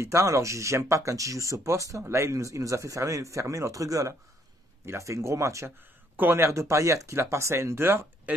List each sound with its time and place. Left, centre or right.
0.0 s speech: right
4.8 s speech: right